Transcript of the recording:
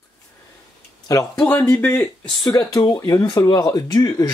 Alors pour imbiber ce gâteau, il va nous falloir du